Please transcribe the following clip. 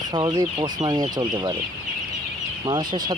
সহজেই পোষ মানিয়ে চলতে পারে। মানুষের সাথে।